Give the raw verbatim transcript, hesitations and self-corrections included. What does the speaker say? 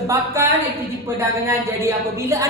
Sebabkan aktiviti perdagangan, jadi apabila.